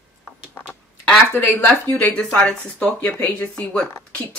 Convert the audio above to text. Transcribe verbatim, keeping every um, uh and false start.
After they left you, they decided to stalk your page and see what, keep